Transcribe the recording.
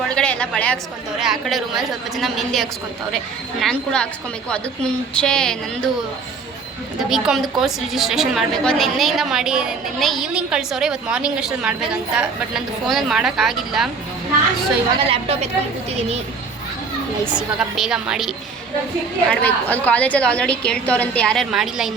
ಒಳಗಡೆ ಎಲ್ಲ ಬಳೆ ಹಾಕ್ಸ್ಕೊಂತವ್ರೆ. ಆ ಕಡೆ ರೂಮಲ್ಲಿ ಸ್ವಲ್ಪ ಜನ ಮೆಹಂದಿ ಹಾಕ್ಸ್ಕೊಂತವ್ರೆ. ನಾನು ಕೂಡ ಹಾಕ್ಸ್ಕೊಬೇಕು. ಅದಕ್ಕೆ ಮುಂಚೆ ನಂದು ಅದು BComದು ಕೋರ್ಸ್ ರಿಜಿಸ್ಟ್ರೇಷನ್ ಮಾಡಬೇಕು. ಅದು ನಿನ್ನೆಯಿಂದ ಮಾಡಿ, ನಿನ್ನೆ ಈವ್ನಿಂಗ್ ಕಳ್ಸೋರೆ, ಇವತ್ತು ಮಾರ್ನಿಂಗ್ ಅಷ್ಟರಲ್ಲಿ ಮಾಡಬೇಕಂತ. ಬಟ್ ನಂದು ಫೋನಲ್ಲಿ ಮಾಡೋಕ್ಕಾಗಿಲ್ಲ. ಸೊ ಇವಾಗ ಲ್ಯಾಪ್ಟಾಪ್ ಎತ್ಕೊಂಡು ಕೂತಿದ್ದೀನಿ. ನೈಸ್. ಇವಾಗ ಬೇಗ ಮಾಡಬೇಕು. ಅಲ್ಲಿ ಕಾಲೇಜಲ್ಲಿ ಆಲ್ರೆಡಿ ಕೇಳ್ತವ್ರಂತೆ, ಯಾರ್ಯಾರು ಮಾಡಿಲ್ಲ ಇನ್ನು.